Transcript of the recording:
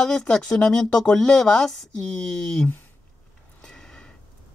De accionamiento con levas y.